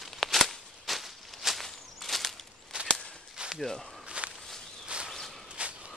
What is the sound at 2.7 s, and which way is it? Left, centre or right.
Whip, centre.